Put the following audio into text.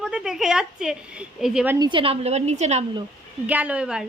মধ্যে দেখে যাচ্ছে। এই যে এবার নিচে নামলো, এবার নিচে নামলো, গেল এবার।